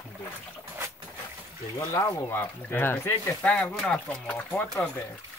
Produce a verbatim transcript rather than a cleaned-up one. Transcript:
De, que yo lavo, va. De, pues sí, que están algunas como fotos de.